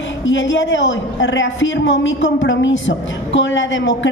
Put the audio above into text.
Y el día de hoy reafirmo mi compromiso con la democracia.